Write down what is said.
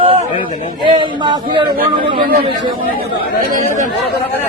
এই মাহফিলের অনুমোদন দিয়েছে, অনুমোদন।